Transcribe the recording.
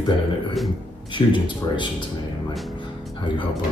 You've been a huge inspiration to me, and like how you help